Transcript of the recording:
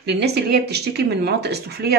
للناس اللي هي بتشتكي من المناطق السفليه.